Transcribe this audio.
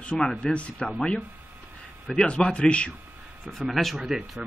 مقسوم على ال density بتاع المية، فدي أصبحت ratio فملهاش وحدات.